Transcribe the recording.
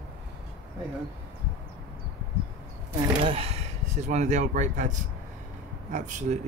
Hey ho. And this is one of the old brake pads. Absolutely.